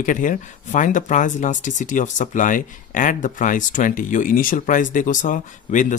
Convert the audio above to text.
Look at here, find the price elasticity of supply at the price 20. Yo initial price दिएको छ। When the